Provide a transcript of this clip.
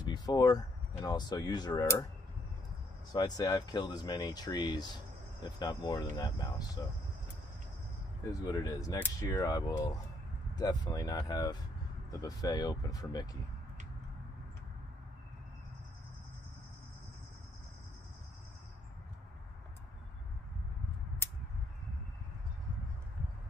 Before, and also user error. So I'd say I've killed as many trees, if not more than that mouse. So it is what it is. Next year I will definitely not have the buffet open for Mickey.